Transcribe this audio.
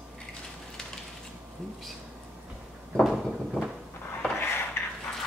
Oops.